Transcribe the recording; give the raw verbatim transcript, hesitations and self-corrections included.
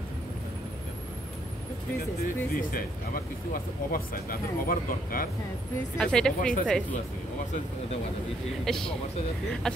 Free size, free size. আবার কিছু আছে ওভার সাইজ, যাদের ওভার দরকার। হ্যাঁ, ফ্রি সাইজ। আচ্ছা, এটা ফ্রি সাইজ। কিছু আছে ওভার সাইজ দেওয়া যাবে। এই ওভার সাইজ আছে। আচ্ছা।